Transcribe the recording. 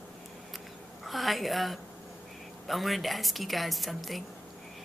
Hi, I wanted to ask you guys something.